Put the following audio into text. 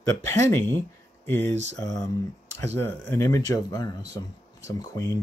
The penny is has an image of, I don't know, some queen.